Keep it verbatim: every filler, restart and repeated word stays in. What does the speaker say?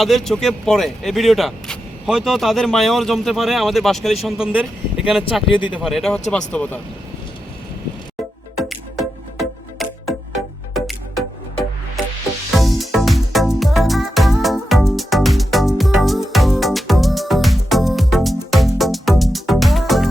তাদের চোখে পড়ে এই ভিডিওটা, হয়তো তাদের মায়াও জমতে পারে, আমাদের বাঁশখালীর সন্তানদের এখানে চাকরিও দিতে পারে। এটা হচ্ছে বাস্তবতা।